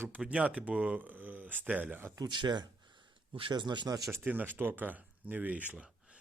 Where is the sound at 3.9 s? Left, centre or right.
Right.